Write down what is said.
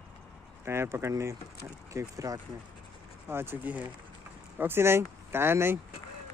Tyre पकड़ने के फिराक में आ चुकी है। ऑक्सी नहीं, टायर नहीं।